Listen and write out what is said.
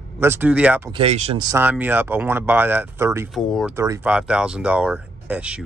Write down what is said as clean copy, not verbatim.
Let's do the application. Sign me up. I want to buy that $34,000, $35,000 SUV.